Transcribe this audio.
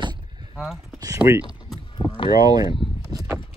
Huh? Sweet. You're all in.